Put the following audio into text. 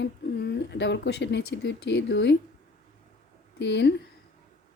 Double crochet নিচ্ছি দুইটি, 2, 3।